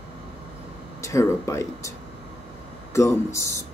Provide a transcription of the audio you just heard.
Terrorbyte. Gum.